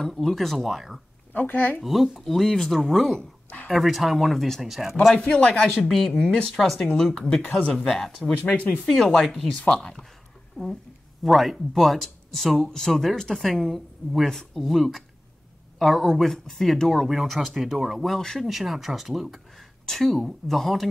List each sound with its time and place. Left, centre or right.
0.0 s speech: centre
1.3 s speech: left
1.8 s speech: centre
5.3 s speech: centre
5.9 s speech: centre
6.1 s speech: centre